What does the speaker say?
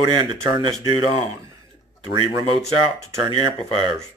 In to turn this dude on. 3 remotes out to turn your amplifiers.